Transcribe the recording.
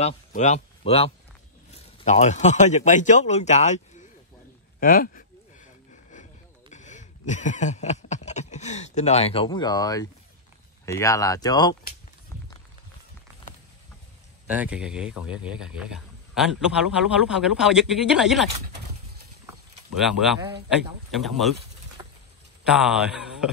Không? Bự không? Bự không? Trời ơi, giật bay chốt luôn trời. Hả? Tính đâu hàng khủng rồi. Thì ra là chốt. Ê, kìa kìa kìa, còn kìa kìa kìa kìa. À, lúc hao, lúc hao, lúc hao, lúc hao kìa, lúc hao, giật giật dính lại, dính lại. Bự không, bự không? Ê, trọng trọng bự. Trời.